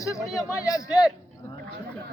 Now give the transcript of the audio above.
முனியம்மா என் பேர்.